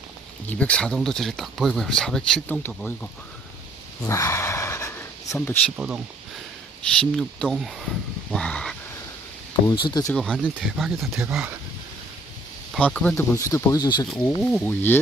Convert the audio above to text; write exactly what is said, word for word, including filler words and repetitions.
이백사 동도 저리 딱 보이고요. 사백칠 동도 보이고, 와, 삼백십오 동, 십육 동, 와, 분수대 저거 완전 대박이다, 대박. 파크밴드 분수대 보이죠? 오, 예.